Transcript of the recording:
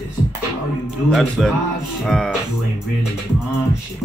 That's them. You ain't really on shit.